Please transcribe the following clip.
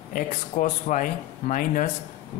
X cos y minus.